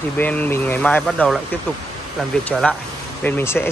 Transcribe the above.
Thì bên mình ngày mai bắt đầu lại tiếp tục làm việc trở lại. Bên mình sẽ.